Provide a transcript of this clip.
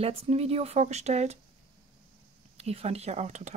Letzten Video vorgestellt. Die fand ich ja auch total.